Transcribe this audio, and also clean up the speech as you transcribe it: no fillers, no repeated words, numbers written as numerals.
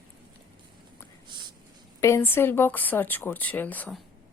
Pencil box search করছে Elsa.